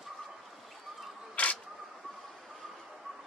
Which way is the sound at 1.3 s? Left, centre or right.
Left.